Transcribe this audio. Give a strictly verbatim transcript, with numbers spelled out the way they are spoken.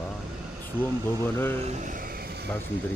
수원법원을 말씀드린.